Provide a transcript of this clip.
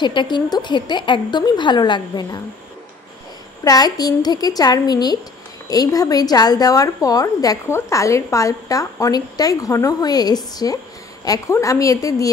সেটা কিন্তু খেতে একদমই ভালো লাগবে না। প্রায় 3 থেকে 4 মিনিট এইভাবে জাল দেওয়ার পর দেখো তালের পাল্পটা অনেকটাই ঘন হয়ে এসছে। এখন আমি এতে দিয়ে